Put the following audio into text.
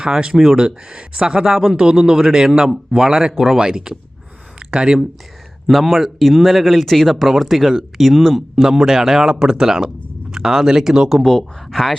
ഹാഷ്മിയോട് സഹതാപം തോന്നുന്നവരുടെ എണ്ണം വളരെ കുറവായിരിക്കും. കാര്യം, നമ്മൾ ഇന്നലകളിൽ ചെയ്ത പ്രവൃത്തികൾ ഇന്നും നമ്മുടെ അടയാളപ്പെടുത്തലാണ്. ആ നിലയ്ക്ക് നോക്കുമ്പോൾ